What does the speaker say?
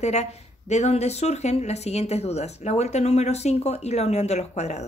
De donde surgen las siguientes dudas: la vuelta número 5 y la unión de los cuadrados.